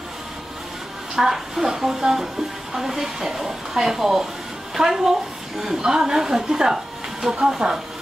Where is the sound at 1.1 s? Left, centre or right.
Centre.